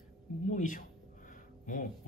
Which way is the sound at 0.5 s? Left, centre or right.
Left.